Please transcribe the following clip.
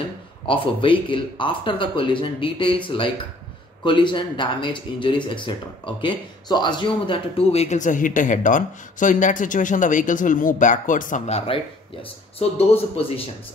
Of a vehicle after the collision, details like collision, damage, injuries, etc. Okay, so assume that two vehicles are hit head on. So in that situation, the vehicles will move backwards somewhere, right? Yes. So those positions.